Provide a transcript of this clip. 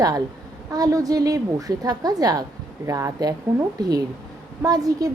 আলো জ্বেলে বসে থাকা যাক, রাত এখনও ঢের। মাঝিকে।